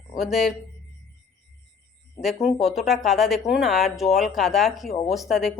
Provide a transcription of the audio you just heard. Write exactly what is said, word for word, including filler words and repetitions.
ওদের দেখুন কতটা কাদা দেখুন, আর জল কাদা কি অবস্থা দেখুন।